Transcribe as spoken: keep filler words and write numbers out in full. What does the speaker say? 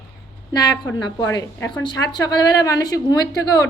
না, এখন না, পরে। এখন সাত সকালবেলা মানুষের ঘুমের থেকে ওঠে।